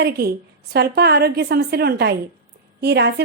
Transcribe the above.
వారికి స్వల్ప ఆరోగ్య సమస్యలు ఉంటాయి. ఈ రాశి.